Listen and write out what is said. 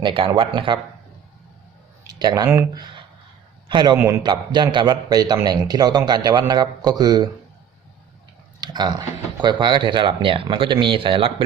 ในการวัดนะครับ จากนั้น ให้เราหมุนปรับย่านการวัดไปตำแหน่งที่เราต้องการจะวัดนะครับ ก็คือ ไขว่คว้ากระแสสลับเนี่ยมันก็จะมีสัญลักษณ์เป็น